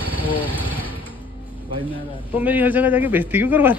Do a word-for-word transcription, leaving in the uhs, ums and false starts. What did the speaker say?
वो भाई मैं तो मेरी हर जगह जाके बेइज्जती क्यों करवाते?